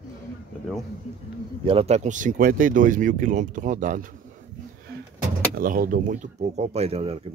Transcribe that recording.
Entendeu? E ela tá com 52 mil quilômetros rodados. Ela rodou muito pouco. Olha o painel dela aqui.